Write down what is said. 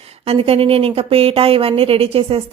అందుకని నేను ఇంకా పీట ఇవన్నీ రెడీ చేసేస్తాను.